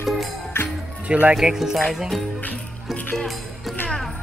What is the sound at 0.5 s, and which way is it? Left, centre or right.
Music, left.